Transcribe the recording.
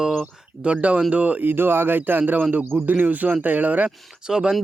ದೊಡ್ಡ ಒಂದು ಇದು ಆಗೈತೆ, ಅಂದರೆ ಒಂದು ಗುಡ್ ನ್ಯೂಸು ಅಂತ ಹೇಳವ್ರೆ. ಸೊ ಬಂದು.